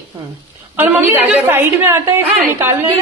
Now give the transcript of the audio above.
और मम्मी जो साइड में आता है इसको निकालना।